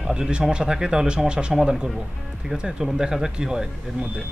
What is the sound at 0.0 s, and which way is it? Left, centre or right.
Speech, centre.